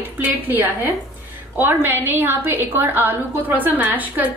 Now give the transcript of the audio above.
Plate लिया है और मैंने यहाँ पे एक और आलू को थोड़ा सा मैश कर।